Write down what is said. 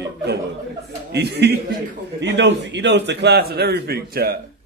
Come on. He knows the class and everything, chat.